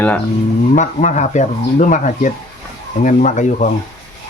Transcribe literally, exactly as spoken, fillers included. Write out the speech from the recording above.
ละ อืมมักมักหาแปดหรือมักหาเจ็ดอย่างนั้นมักอายุของ